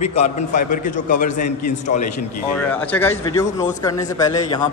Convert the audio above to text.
भी carbon fibre के जो कवर्स हैं इनकी इंस्टॉलेशन की। और अच्छा गाइस, वीडियो को क्लोज करने से पहले यहाँ।